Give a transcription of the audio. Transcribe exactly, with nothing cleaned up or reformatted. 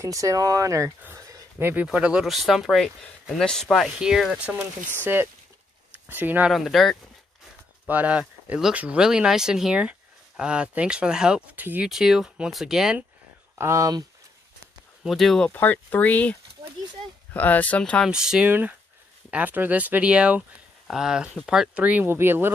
Can sit on, or maybe put a little stump right in this spot here that someone can sit so you're not on the dirt. But uh, it looks really nice in here. Uh, thanks for the help to you two once again. Um, we'll do a part three What'd you say? Uh, sometime soon after this video. Uh, the part three will be a little